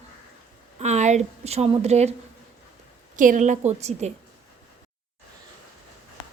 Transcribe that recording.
আর সমুদ্রের কেরালা কোচিতে।